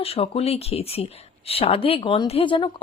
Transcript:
সকলেই খেয়েছি। স্বাদে গন্ধে যেন।